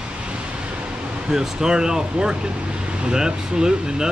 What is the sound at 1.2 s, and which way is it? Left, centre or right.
Speech, centre.